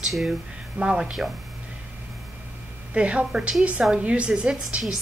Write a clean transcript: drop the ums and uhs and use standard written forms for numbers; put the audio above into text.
2 molecule. The helper T cell uses its T